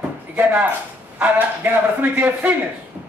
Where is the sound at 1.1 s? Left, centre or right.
Right.